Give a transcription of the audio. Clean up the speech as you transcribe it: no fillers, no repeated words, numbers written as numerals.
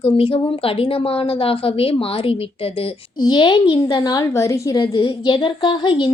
மிகவும் கடினமானதாகவே மாறிவிட்டது. ஏன் இந்த நாள் வருகிறது? எதற்காக?